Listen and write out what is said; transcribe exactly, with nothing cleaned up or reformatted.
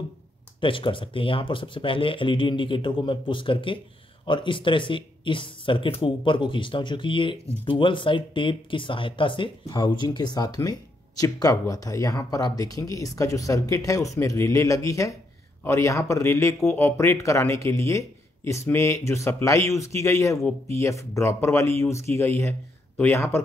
Touch कर सकते हैं। यहाँ पर सबसे पहले L E D indicator को मैं पुश करके और इस तरह से इस सर्किट को ऊपर को खींचता हूँ, क्योंकि ये dual side tape की सहायता से हाउसिंग के साथ में चिपका हुआ था। यहाँ पर आप देखेंगे इसका जो सर्किट है उसमें रिले लगी है और यहाँ पर रिले को ऑपरेट कराने के लिए इसमें जो सप्लाई यूज़ की गई है वो P F dropper वाली यूज़ की गई है। तो यहाँ पर।